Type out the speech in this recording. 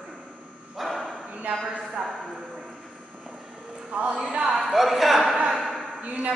What? You never stop moving. Call your dog. Bobby, come. You never.